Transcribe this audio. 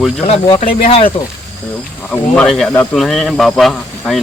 બોલજો. પેલા બોકડે બેહાડ્યો તો. એવું? આ ઉંમરે હેડાતું નહીં બાપા. અહીં.